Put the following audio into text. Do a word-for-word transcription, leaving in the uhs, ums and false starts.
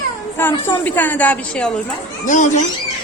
Tamam, son bir tane daha bir şey alayım ben. Ne alacaksın?